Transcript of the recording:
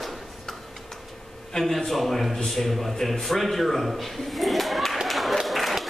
And that's all I have to say about that. Fred, you're up.